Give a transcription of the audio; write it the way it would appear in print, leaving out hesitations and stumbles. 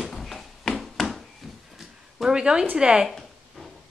Where are we going today?